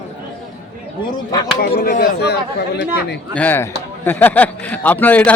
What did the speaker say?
গরু পাগলে বেচে, এক পাগলে কেনে। হ্যাঁ, আপনার এটা।